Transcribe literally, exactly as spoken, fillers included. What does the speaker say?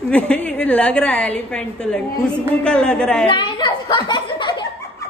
नहीं, लग रहा है एलिफेंट तो लग, खुशबू का लग रहा है।